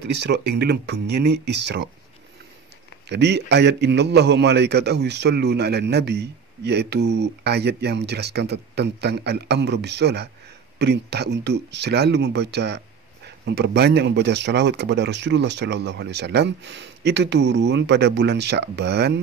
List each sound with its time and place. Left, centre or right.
0.2 s a man's voice: right
3.1 s a man's voice: right